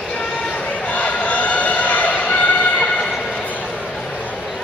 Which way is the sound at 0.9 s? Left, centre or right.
Left.